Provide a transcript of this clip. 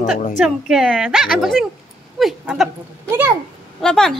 Untuk jam, guys. Nah, unboxing. Wih, mantap. Ini kan 8.